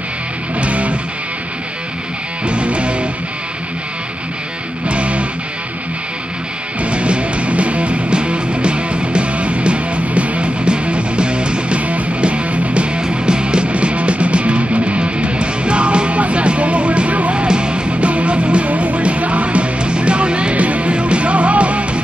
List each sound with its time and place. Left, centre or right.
0.6 s music: right
2.4 s music: right
4.8 s music: right
6.8 s music: right
11.8 s music: right
13.1 s music: right
17.5 s music: right
20.5 s music: right